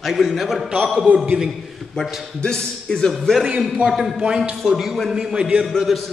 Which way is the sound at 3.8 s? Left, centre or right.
Centre.